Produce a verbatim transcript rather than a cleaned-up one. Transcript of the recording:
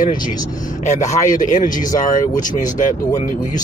Energies. And the higher the energies are, which means that when you